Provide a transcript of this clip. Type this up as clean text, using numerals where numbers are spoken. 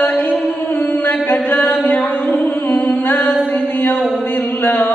إنك جامع الناس ليوم لا.